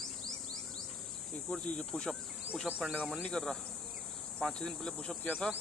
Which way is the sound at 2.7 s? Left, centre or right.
Centre.